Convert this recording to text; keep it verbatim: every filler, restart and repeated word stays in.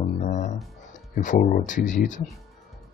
ال forward feed heater.